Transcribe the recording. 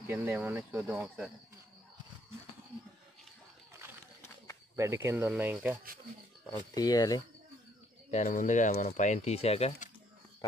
కింద ఏమన్నా చూద్దాం ఒకసారి. బెడ్ కింద ఉన్నాయి, ఇంకా మనం తీయాలి. దాని ముందుగా మనం పైన తీసాక.